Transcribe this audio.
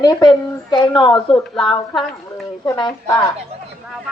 นี่เป็นแกงหน่อสุดลาวข้างเลยใช่ไหมป้า?